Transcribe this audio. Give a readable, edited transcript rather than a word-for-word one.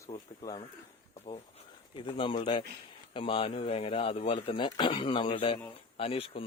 സുഹൃത്തുക്കളാണ്. അപ്പോൾ ഇത് നമ്മളുടെ മാനു വേങ്ങര, അതുപോലെ തന്നെ നമ്മളുടെ അനീഷ്.